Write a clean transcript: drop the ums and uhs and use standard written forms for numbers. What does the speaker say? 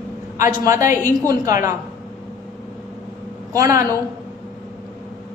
आज म्हादाय इंकून काडा कोणा न्हू.